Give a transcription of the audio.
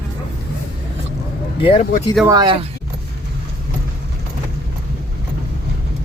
ઘેર પહોંચી જવા આયા.